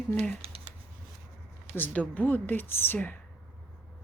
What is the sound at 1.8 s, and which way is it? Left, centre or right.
Speech, left.